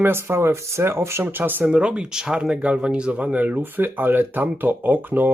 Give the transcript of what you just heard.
Natomiast VFC owszem czasem robi czarne galwanizowane lufy, ale tamto okno